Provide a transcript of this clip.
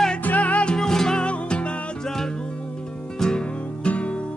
Carnuma una.